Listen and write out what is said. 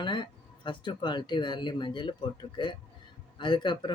First quality விரலி மஞ்சள் போட்டிருக்கு. அதுக்கப்புறம்.